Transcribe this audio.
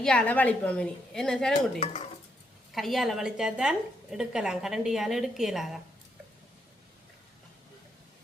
கையால் வலிப்போம் இனி. என்ன சரங்குட்டி, கையால் வலிச்சா தான் எடுக்கலாம், கரண்டியால் எடுக்க இயலாதான்.